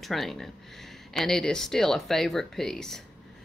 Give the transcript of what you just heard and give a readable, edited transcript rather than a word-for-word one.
Training, and it is still a favorite piece.